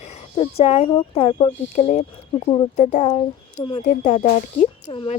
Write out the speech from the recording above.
তো যাই হোক, তারপর বিকেলে গুরুদাদা আর তোমাদের দাদা আর কি আমার।